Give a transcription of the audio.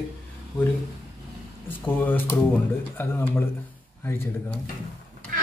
ഒരു സ്ക്രൂ ഉണ്ട്, അത് നമ്മൾ അഴിച്ചെടുക്കണം.